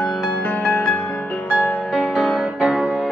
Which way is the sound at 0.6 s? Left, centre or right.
Left.